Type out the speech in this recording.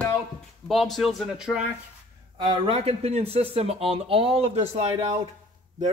Out, Bob seals in a track, rack and pinion system on all of the slide out.